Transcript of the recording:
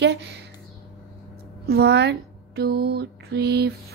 है। 1 2 3।